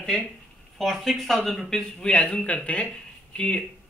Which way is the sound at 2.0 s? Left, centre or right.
Left.